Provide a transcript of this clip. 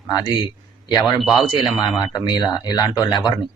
అది ఎవరు బాగు చేయలేము అన్నమాట మీలా ఇలాంటి వాళ్ళు ఎవరిని.